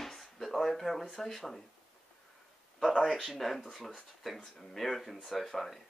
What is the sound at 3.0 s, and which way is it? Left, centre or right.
Speech, centre.